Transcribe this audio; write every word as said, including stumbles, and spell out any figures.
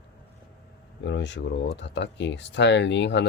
이런 식으로 다 닦기 스타일링 하는.